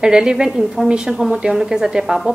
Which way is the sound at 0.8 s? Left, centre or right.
Centre.